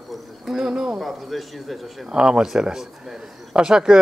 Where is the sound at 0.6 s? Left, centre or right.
Centre.